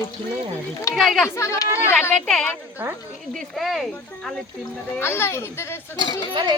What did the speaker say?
ఇక ఇక ఇది అటు పెట్టే. ఇది తీసుకో.